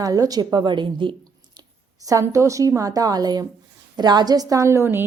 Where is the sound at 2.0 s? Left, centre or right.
Right.